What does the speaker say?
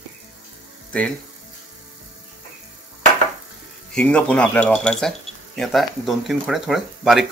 तेल, हिंग पुन्हा आपल्याला वापरायचं आहे. मी आता 2-3 खोडे थोडे बारीक.